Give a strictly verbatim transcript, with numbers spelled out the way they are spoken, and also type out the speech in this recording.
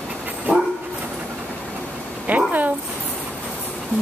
Echo.